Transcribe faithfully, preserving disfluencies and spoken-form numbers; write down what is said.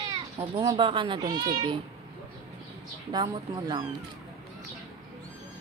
O, bumaba ka na dun, sige. Damot mo lang.